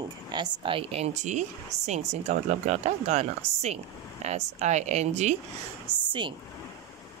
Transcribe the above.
SING, sing. Sing का मतलब क्या होता है? गाना। Sing, SING, sing.